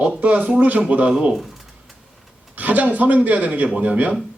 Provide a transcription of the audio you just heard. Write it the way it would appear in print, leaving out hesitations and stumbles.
어떠한 솔루션보다도 가장 선행돼야 되는 게 뭐냐면.